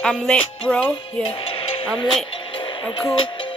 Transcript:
I'm lit, bro. Yeah, I'm lit. I'm cool.